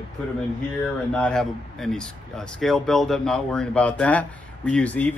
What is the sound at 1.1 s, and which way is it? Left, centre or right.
Speech, centre.